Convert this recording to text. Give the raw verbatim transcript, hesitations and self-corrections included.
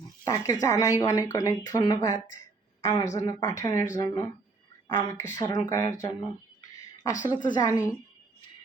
তাকে জানাই অনেক অনেক ধন্যবাদ আমার জন্য পাঠানোর জন্য, আমাকে স্মরণ করার জন্য। আসলে তো জানি।